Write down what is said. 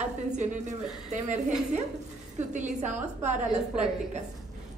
Atención de emergencia que utilizamos para las prácticas.